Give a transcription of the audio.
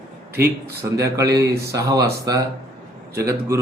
ठीक संध्याकाळी 6 वाजता जगद्गुरू.